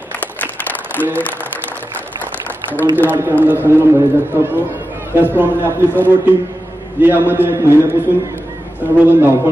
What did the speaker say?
सर्वांचे लाडके आमदार संग्राम भाई जगताप, त्याचप्रमाणे आपली सर्व टीम जी यामध्ये एक महिन्यापासून सर्वजण धावपळ.